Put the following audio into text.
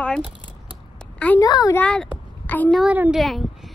I know that. I know what I'm doing.